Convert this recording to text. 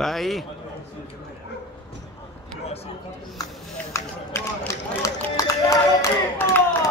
Vai.